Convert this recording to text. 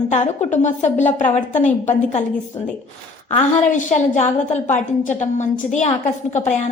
ఉంటారు. కుటుంబ సభ్యుల ప్రవర్తన ఇబ్బంది కలిగిస్తుంది. ఆహార విషయాలు జాగ్రత్తలు పాటించటం మంచిది. ఆకస్మిక ప్రయాణం.